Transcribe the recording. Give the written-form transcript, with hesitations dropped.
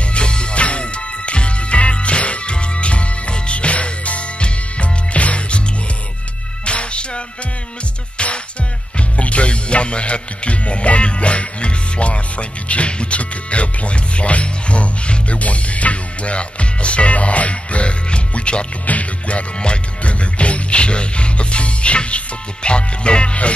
Jump the pool and keep it in the tub, 'cause we keep much ass at the Players Club. More champagne, Mr. Forte. From day one, I had to get my money right. Me, Fly, Frankie J, we took an airplane flight, huh? They want to hear rap. I said, I bet. We dropped the beat, I grabbed a mic, and then they wrote a check. A few G's for the pocket, no.